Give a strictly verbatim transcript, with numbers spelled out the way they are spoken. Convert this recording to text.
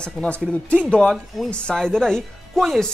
Com o nosso querido T-Dog, um insider aí, conhecido.